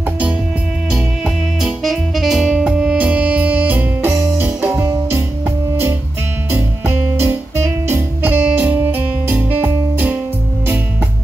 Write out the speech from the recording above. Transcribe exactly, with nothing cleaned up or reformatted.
(no speech)